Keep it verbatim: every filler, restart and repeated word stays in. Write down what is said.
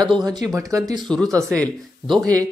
दोघांची भटकंती सुरूच असेल. दोघे.